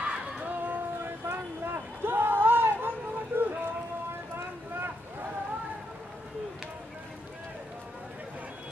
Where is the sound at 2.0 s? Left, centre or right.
Right.